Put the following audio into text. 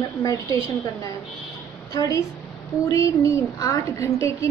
Meditation करना है। Third is पूरी नींद, 8 घंटे की।